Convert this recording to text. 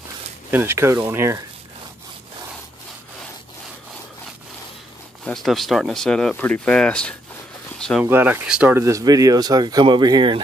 Finished coat on here. That stuff's starting to set up pretty fast. So I'm glad I started this video so I could come over here and